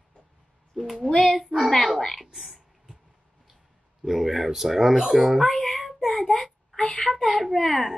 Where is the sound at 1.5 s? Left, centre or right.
Centre.